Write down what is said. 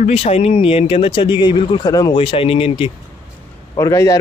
भी शाइनिंग नहीं है इनके अंदर, चली गई, बिल्कुल ख़त्म हो गई शाइनिंग इनकी। और गाइस।